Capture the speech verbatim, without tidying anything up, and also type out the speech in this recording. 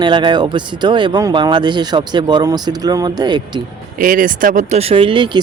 এলাকায় অবস্থিত এবং বাংলাদেশের সবচেয়ে বড় মসজিদগুলোর মধ্যে একটি। এর স্থাপত্য শৈলী।